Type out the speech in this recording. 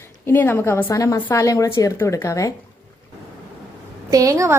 ഇനി നമുക്ക് അവസാനം മസാലയും കൂടെ ചേർത്ത് കൊടുക്കാവേ. തേങ്ങ.